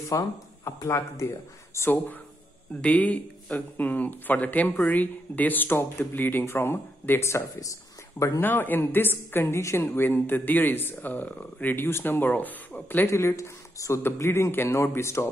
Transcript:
Form a plaque there. So they for the temporary, they stop the bleeding from that surface. But now in this condition, when there is a reduced number of platelets, so the bleeding cannot be stopped.